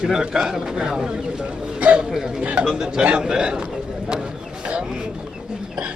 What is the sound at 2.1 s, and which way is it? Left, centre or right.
Speech, centre.